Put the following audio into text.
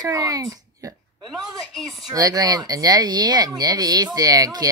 Another Easter egg. Looks like another Easter egg.